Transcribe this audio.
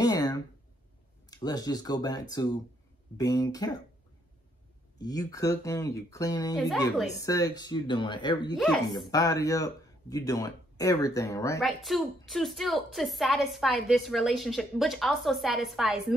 And let's just go back to being kept. You cooking, you cleaning, you giving sex, you doing everything, you keeping your body up, you doing everything, right? Right. To still to satisfy this relationship, which also satisfies me.